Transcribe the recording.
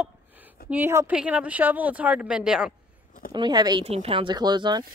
You need help picking up the shovel? It's hard to bend down when we have 18 pounds of clothes on.